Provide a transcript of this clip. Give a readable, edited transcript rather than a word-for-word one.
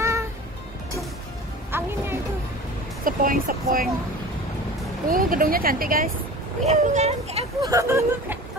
Anginnya itu. Sepoing-sepoing. Gedungnya cantik guys. Kayak aku kan, kayak aku.